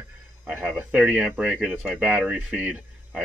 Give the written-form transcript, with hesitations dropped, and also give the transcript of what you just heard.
I have a 30 amp breaker that's my battery feed. I